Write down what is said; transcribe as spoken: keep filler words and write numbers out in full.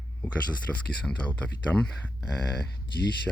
Łukasz Ostrowski, Sento Auta, witam. E, Dzisiaj